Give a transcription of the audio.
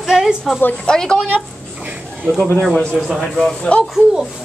That is public. Are you going up? Look over there, Wes. There's the hydraulic lift. Oh, cool.